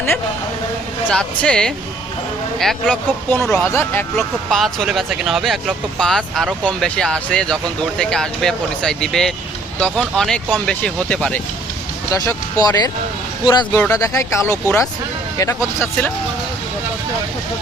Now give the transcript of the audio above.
চাচ্ছে 1,15,000, 1,05,000 হলে বেচা কেনা হবে। 1,05,000 আরও কম বেশি আসে, যখন দূর থেকে আসবে পরিচয় দিবে তখন অনেক কম বেশি হতে পারে। দর্শক, পরের কুরাস গরুটা দেখায়, কালো কুরাস। এটা কত চাচ্ছিলেন?